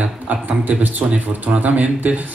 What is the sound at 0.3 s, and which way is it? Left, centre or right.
A man's voice, right.